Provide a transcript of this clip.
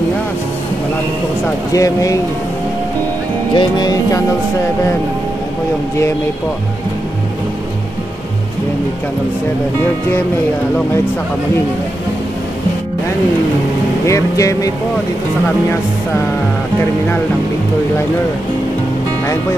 Yes, malapit po sa GMA. GMA Channel 7. Ayan po yung GMA po. GMA Channel 7. Near GMA, along EDSA Kamuning. Ayan, near GMA po dito sa Kamias sa terminal ng Victory Liner. Ayan po.